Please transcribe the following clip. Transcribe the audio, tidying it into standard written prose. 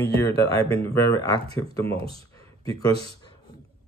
Year that I've been very active the most because.